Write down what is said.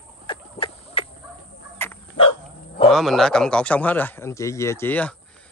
Đó, mình đã cầm cột xong hết rồi, anh chị về chỉ.